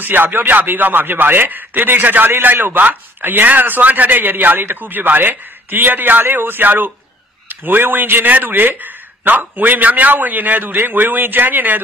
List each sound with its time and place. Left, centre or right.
0.0 s a man's voice: right